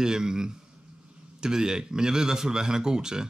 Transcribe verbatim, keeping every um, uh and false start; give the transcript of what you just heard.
Øhm, det ved jeg ikke, men jeg ved i hvert fald, hvad han er god til.